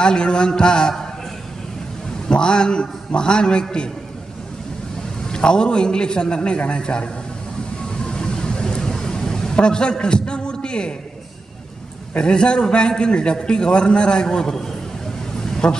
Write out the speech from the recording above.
ಕಾಲಿಡುವಂಥ ಮಹಾನ್ ಮಹಾನ್ ವ್ಯಕ್ತಿ. ಅವರು ಇಂಗ್ಲೀಷ್ ಅಂದ್ರೆ ಗಣಾಚಾರ್ಯ. ಪ್ರೊಫೆಸರ್ ಕೃಷ್ಣಮೂರ್ತಿ ರಿಸರ್ವ್ ಬ್ಯಾಂಕಿನ ಡೆಪ್ಟಿ ಗವರ್ನರ್ ಆಗಿ ಹೋದರು. ಪ್ರೊಫೆಸರ್.